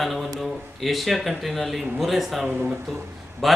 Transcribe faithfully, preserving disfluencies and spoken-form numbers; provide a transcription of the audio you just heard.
ಸ್ಥಾನವನ್ನು, ಏಷ್ಯಾ ಕಂಟ್ರಿನಲ್ಲಿ ಮೂರನೇ ಸ್ಥಾನವನ್ನು ಮತ್ತು. ಭಾರತ.